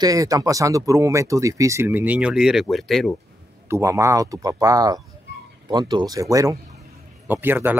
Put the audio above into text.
Ustedes están pasando por un momento difícil, mis niños líderes huerteros. Tu mamá o tu papá, pronto se fueron. No pierdas la